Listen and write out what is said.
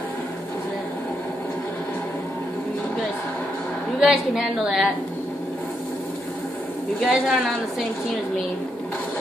You guys can handle that. You guys aren't on the same team as me.